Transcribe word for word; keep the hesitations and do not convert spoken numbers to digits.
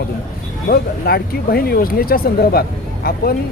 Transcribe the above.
मग लाडकी बहीण योजनेच्या संदर्भात आपण.